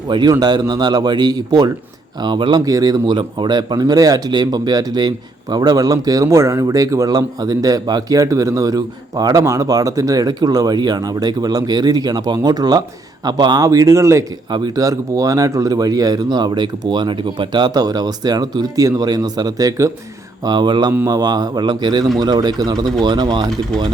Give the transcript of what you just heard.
വഴിയുണ്ടായിരുന്നു. എന്നാൽ ആ വഴി ഇപ്പോൾ വെള്ളം കയറിയത് മൂലം അവിടെ പണിമലയാറ്റിലെയും പമ്പയാറ്റിലെയും അവിടെ വെള്ളം കയറുമ്പോഴാണ് ഇവിടേക്ക് വെള്ളം അതിന്റെ ബാക്കിയായിട്ട് വരുന്ന ഒരു പാടമാണ്, പാടത്തിന്റെ ഇടയ്ക്കുള്ള വഴിയാണ്, അവിടേക്ക് വെള്ളം കയറിയിരിക്കുകയാണ്. അപ്പോൾ ആ വീടുകളിലേക്ക് ആ വീട്ടുകാർക്ക് പോകാനായിട്ടുള്ളൊരു വഴിയായിരുന്നു. അവിടേക്ക് പോകാനായിട്ട് ഇപ്പോൾ പറ്റാത്ത ഒരവസ്ഥയാണ്. തുരുത്തി എന്ന് പറയുന്ന സ്ഥലത്തേക്ക് വെള്ളം കയറിയത് മൂലം അവിടേക്ക് നടന്നു പോകാനോ വാഹനത്തിൽ പോകാനോ.